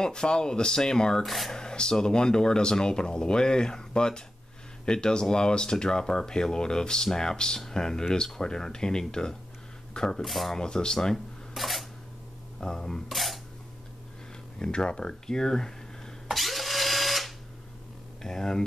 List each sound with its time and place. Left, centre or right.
0.0 s speech: centre
1.2 s speech: centre
1.5 s speech: centre
10.2 s speech: centre
10.5 s speech: centre
11.5 s camera: centre
12.5 s speech: centre
13.1 s single-lens reflex camera: centre
14.6 s speech: left
16.3 s drill: centre
18.2 s speech: centre